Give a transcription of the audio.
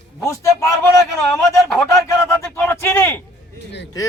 বুঝতে পারবো না কেন? আমাদের ভোটার কারা তাদের কোনো চিনি।